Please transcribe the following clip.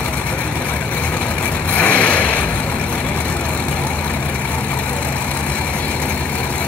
(no speech)